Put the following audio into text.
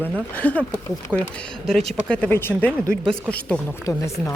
Покупкою. До речі, пакети в H&M йдуть безкоштовно, хто не знає.